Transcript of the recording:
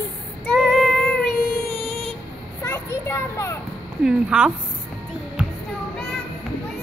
Story. 嗯，好。